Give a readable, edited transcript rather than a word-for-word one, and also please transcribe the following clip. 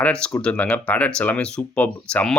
பேடட்ஸ் கொடுத்துருந்தாங்க. பேடட்ஸ் எல்லாமே சூப்பர், செம்ம.